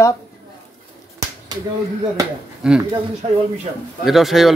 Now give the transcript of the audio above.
এটা হলো দুই দাঁত ভাইয়া। এটা কিন্তু সাইওয়াল মিশাল। এটাও শাহিওয়াল।